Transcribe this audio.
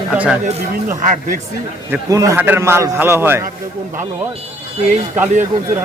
আচ্ছা। বিভিন্ন হাট দেখছি যে কোন হাটের মাল ভালো হয়, কোন ভালো হয়। এই কালিয়াগঞ্জের।